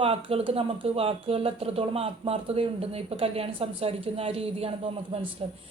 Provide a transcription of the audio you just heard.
വാക്കുകൾക്ക് നമുക്ക് വാക്കുകളിൽ എത്രത്തോളം ആത്മാർത്ഥതയുണ്ടെന്ന് ഇപ്പോൾ കല്യാണി സംസാരിക്കുന്ന ആ രീതിയാണിപ്പോൾ നമുക്ക് മനസ്സിലാവും.